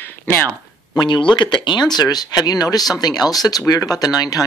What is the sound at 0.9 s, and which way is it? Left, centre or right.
Speech, left.